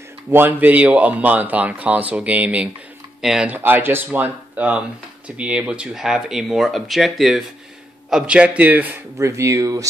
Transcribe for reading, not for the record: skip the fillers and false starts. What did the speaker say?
One video a month on console gaming, and I just want to be able to have a more objective review.